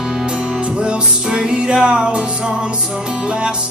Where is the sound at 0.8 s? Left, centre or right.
Centre.